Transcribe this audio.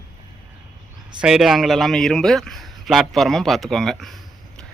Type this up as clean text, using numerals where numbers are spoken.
Side angle எல்லாமே இரும்பு. பிளாட்ஃபார்மும் பார்த்துக்கோங்க.